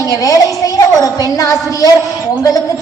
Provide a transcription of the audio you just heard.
நீங்க வேலை செய்யற ஒரு பெண் ஆசிரியர் உங்களுக்கு.